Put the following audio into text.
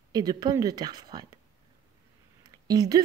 et de pommes de terre froides. Il